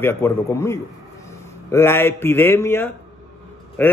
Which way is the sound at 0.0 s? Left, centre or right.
Centre.